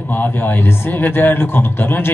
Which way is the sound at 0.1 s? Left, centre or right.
Left.